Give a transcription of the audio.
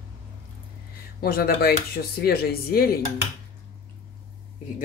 Можно добавить еще свежей зелени.